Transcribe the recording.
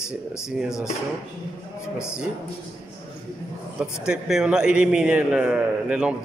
Signalisation, je sais pas si. Donc TP, on a éliminé les lampes.